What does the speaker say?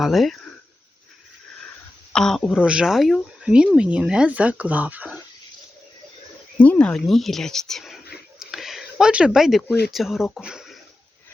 А урожаю він мені не заклав. Ні на одній гілячці. Отже, байдикую цього року.